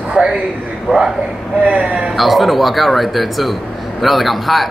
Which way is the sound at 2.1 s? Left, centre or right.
Centre.